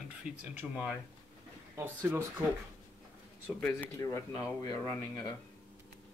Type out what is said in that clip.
And feeds into my oscilloscope. So basically right now we are running a